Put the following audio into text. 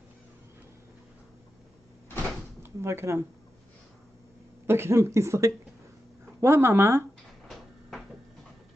Look at him. Look at him. He's like, what, Mama?